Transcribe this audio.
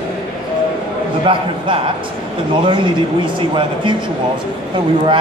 The back of that, that not only did we see where the future was, but we were